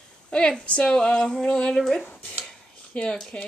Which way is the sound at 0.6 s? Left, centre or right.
Left.